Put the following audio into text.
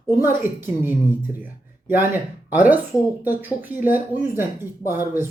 Onlar etkinliğini yitiriyor. Yani ara soğukta çok iyiler. O yüzden ilkbahar ve